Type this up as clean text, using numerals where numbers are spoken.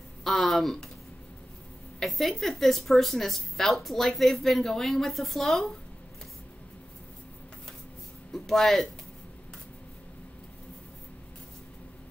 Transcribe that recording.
I think that this person has felt like they've been going with the flow, but